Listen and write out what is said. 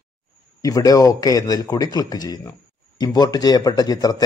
ഇവിടെ ഓക്കെ എന്നതിൽ കൂടി ക്ലിക്ക് ചെയ്യുന്നു. ഇമ്പോർട്ട് ചെയ്യപ്പെട്ട ചിത്രത്തെ